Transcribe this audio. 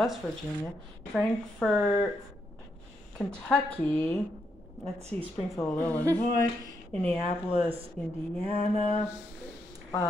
West Virginia, Frankfort, Kentucky, let's see, Springfield, Illinois, Indianapolis, Indiana.